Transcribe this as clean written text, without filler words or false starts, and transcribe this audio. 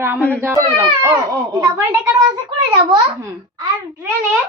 আমাদের যাওয়া ও ও O double decker বাসে করে যাব। আর ট্রেনে।